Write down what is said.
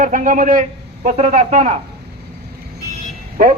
संघामध्ये पसरत असताना.